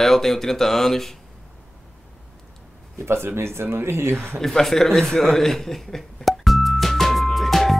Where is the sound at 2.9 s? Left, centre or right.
Right.